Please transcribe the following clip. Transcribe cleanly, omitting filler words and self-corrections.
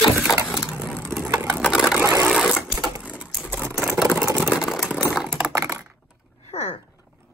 Huh.